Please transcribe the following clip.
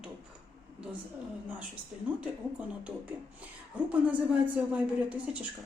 До нашої спільноти у Конотопі. Група називається у Вайбері «Тисяча.